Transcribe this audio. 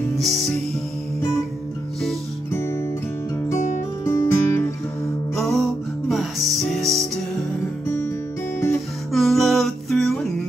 Seas. Oh, my sister, love through and